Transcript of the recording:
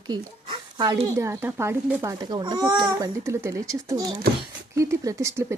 ఆడిందే ఆట పాడిందే పాటగా ఉండబోతుందని పండితులు తెలియజేస్తూ ఉన్నారు. కీర్తి ప్రతిష్టలు.